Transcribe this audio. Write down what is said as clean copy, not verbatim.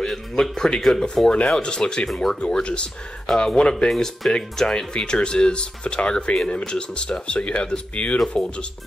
It looked pretty good before. Now it just looks even more gorgeous. One of Bing's big giant features is photography and images and stuff. So you have this beautiful, just